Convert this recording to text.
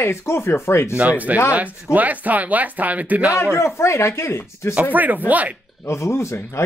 It's cool if you're afraid. Just say it. No, Nah, it's cool. Last time it did not work. You're afraid. I get it. Just say that. Afraid of what? Of losing.